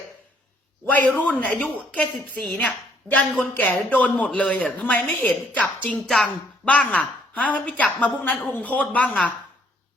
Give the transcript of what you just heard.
วัยรุ่นอายุแค่14เนี่ย ยันคนแก่โดนหมดเลยอ่ะทำไมไม่เห็นจับจริงจังบ้างอ่ะฮะไม่ไปจับมาพวกนั้นลงโทษบ้างอ่ะ